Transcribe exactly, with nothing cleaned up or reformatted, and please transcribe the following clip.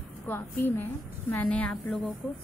Copy में मैंने आप लोगों को।